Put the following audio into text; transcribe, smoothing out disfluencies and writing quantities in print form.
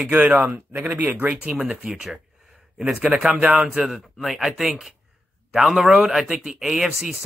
They're going to be a great team in the future. And it's going to come down to I think down the road, I think the AFC